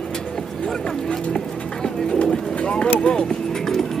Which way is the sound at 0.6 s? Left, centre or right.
Left.